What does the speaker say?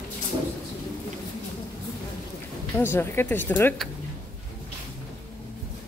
Dan zeg ik, het is druk.